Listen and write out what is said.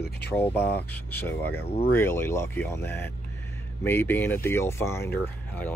The control box, so I got really lucky on that. Me being a deal finder, I don't